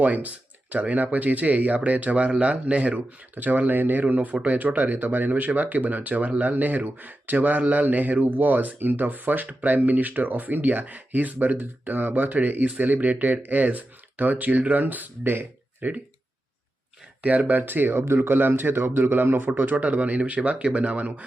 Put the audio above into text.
Poems. ચાલો, એના પછી છે એ આપણે જવાહરલાલ નહેરુ. તો જવાહરલાલ નહેરુનો ફોટો એ ચોંટાડીને તમારે એના વિશે વાક્ય બનાવો. Jawaharlal Nehru. Jawaharlal Nehru was in the first Prime Minister of India. His birthday is celebrated as the Children's Day. Ready? ત્યારબાદ છે અબ્દુલ કલામ છે, તો અબ્દુલ કલામનો ફોટો ચોંટાડવાનો, એના વિશે વાક્ય બનાવવાનું.